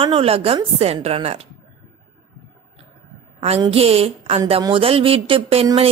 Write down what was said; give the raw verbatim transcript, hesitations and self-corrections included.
வானுலகம் சென்றனர். அங்கே அந்த முதல் வீட்டு பெண்மணி.